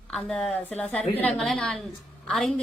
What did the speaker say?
அந்த சில சரித்திரங்களை நான் அறிந்து.